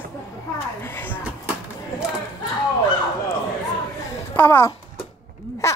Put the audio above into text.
Papa.